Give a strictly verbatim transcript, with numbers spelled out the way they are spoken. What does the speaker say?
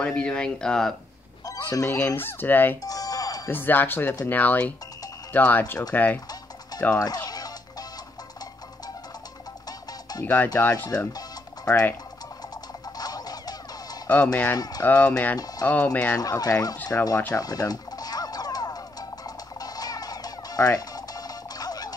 To be doing uh, some mini games today. This is actually the finale. Dodge, okay? Dodge. You gotta dodge them. Alright. Oh man, oh man, oh man. Okay, just gotta watch out for them. Alright.